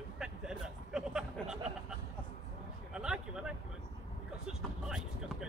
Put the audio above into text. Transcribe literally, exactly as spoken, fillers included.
Might need to edit that still. I like him, I like him. He's got such good height. He's got to go.